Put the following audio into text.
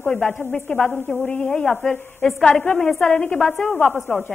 कोई बैठक भी इसके बाद उनकी हो रही है या फिर इस कार्यक्रम में हिस्सा लेने के बाद से वो वापस लौट जाएंगे?